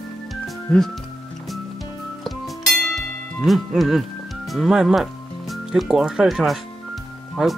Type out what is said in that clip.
うん。うんうんうん。うまいうまい。結構あっさりします。最